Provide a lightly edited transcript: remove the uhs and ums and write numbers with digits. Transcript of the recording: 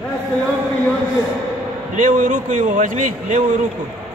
Левую руку его возьми, левую руку.